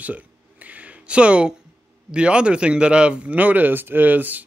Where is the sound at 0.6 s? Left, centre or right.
Right.